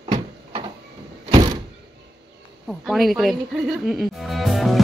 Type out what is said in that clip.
ओ, પાણી નીકળે.